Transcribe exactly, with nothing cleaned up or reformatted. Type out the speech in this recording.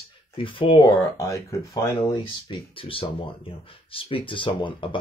Before I could finally speak to someone, you know, speak to someone about.